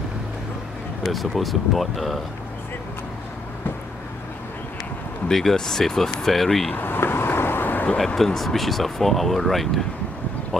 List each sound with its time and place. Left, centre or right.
1.0 s speech: centre
5.3 s speech: centre
6.7 s vehicle: left
8.2 s speech: centre